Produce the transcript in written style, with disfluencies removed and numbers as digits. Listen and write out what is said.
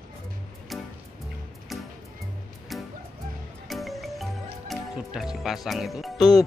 Sudah dipasang itu. Tuh.